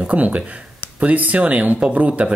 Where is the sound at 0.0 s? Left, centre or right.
Right.